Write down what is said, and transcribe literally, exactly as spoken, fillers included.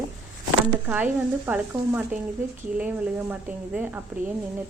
அந்த காய் வந்து பழுக்கவும் மாட்டேங்குது, கீழே விழுக மாட்டேங்குது, அப்படியே நின்று.